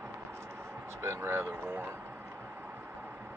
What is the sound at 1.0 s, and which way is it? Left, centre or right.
Speech, right.